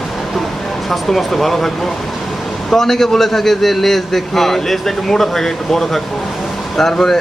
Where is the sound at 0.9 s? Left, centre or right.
Centre.